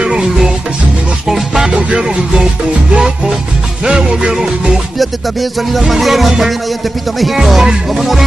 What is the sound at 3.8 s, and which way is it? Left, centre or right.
Music, right.